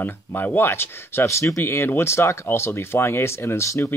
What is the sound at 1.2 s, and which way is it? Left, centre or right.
Speech, left.